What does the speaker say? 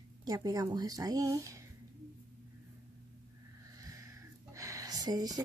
Ya pegamos eso ahí. Se dice